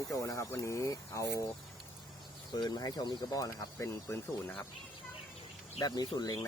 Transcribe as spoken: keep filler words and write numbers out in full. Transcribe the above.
โจนะครับ วันนี้เอา ปืนมาให้ชมอีกกระบอกนะครับ เป็นปืนศูนย์นะครับ แบบนี้ศูนย์เล็ง.